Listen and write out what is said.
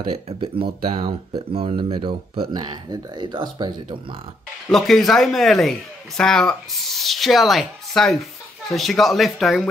Had it a bit more down, a bit more in the middle, but nah, I suppose it don't matter. Look who's home early. It's our Shirley, Soph. So she got a lift home.